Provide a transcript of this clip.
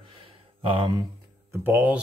The balls